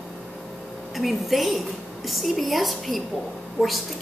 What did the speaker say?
I mean, the CBS people were sticking.